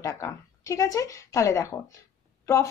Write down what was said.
টাকা। ঠিক আছে, তাহলে দেখো।